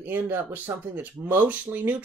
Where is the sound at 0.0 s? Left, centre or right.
Right.